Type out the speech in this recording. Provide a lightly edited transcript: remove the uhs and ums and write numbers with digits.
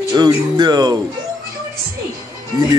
Oh no. What are we going to see? You